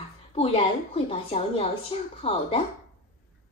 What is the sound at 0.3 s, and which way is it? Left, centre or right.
Speech, centre.